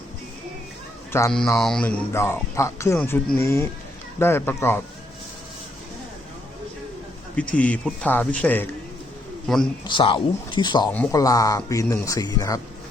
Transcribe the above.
จันนอง1ดอก พระเครื่องชุดนี้ได้ประกอบ พิธีพุทธาภิเษก วันเสาร์ที่2มกราปี14นะครับ